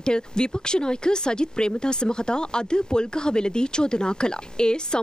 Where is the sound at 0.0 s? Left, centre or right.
Left.